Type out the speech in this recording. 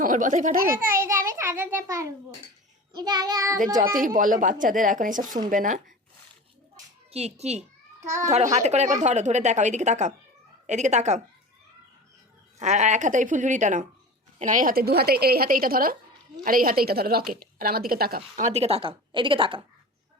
আমার মাথায় ফাটাবে। এটা আমি সাজাতে পারবো। এটা আগে যে যতই বলো বাচ্চাদের এখন এসব শুনবে না। কি কি ধরো, হাতে করে একবার ধরো, ধরে দেখাও, এদিকে তাকাও, এদিকে তাকাও। আর এক হাতে এই ফুলঝুরিটা নাও, না এই হাতে, দু হাতে, এই হাতে এইটা ধরো আর এই হাতে এইটা ধরো, রকেট। আর আমার দিকে তাকাও, আমার দিকে তাকাও, এদিকে তাকাও।